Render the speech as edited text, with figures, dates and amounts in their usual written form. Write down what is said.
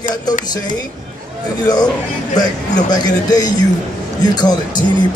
Got no shame. You know, back in the day, you call it teeny.